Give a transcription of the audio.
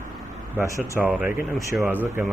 باشە چاوەڕێکن ئەم شێوازە کە.